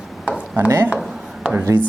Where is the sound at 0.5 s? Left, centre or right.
Right.